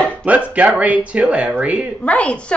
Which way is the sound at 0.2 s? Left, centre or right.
Right.